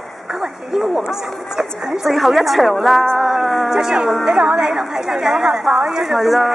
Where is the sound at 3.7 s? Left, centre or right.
Centre.